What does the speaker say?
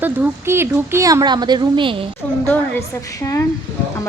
তো ঢুকি ঢুকি আমরা আমাদের রুমে। সুন্দর রিসেপশন। আমরা।